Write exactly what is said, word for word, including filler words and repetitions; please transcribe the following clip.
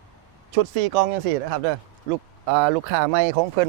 ชุดสี่กล่องจังซี่นะครับเด้อลูกอ่าลูกค้าใหม่ของเพิ่น